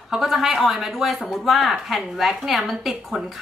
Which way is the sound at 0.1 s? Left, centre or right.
Centre.